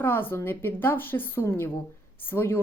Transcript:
Разу не піддавши сумніву свою.